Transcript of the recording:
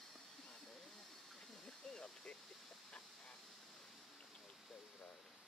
អត់ទេ។ អត់ទេហើយទៅប្រ។